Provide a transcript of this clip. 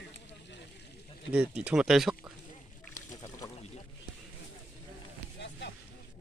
De, di·tomatajok.